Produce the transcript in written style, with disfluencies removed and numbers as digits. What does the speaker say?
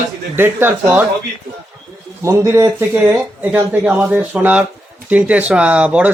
1:30টার পর মন্দিরের থেকে এখান থেকে আমাদের সোনার তিনটে বড়।